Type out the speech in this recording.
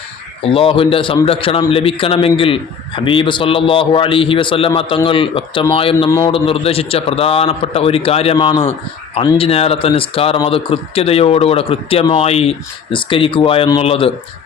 അള്ളാഹുവിന്റെ സംരക്ഷണം ലഭിക്കണമെങ്കിൽ ഹബീബ് സല്ലല്ലാഹു അലൈഹി വസല്ലമ തങ്ങൾ വ്യക്തമായും നമ്മോട് നിർദ്ദേശിച്ച പ്രധാനപ്പെട്ട ഒരു കാര്യമാണ് 5 നേരത്തെ നിസ്കാരം. അത് കൃത്യതയോടുകൂടെ കൃത്യമായി നിസ്കരിക്കുക എന്നുള്ളത്.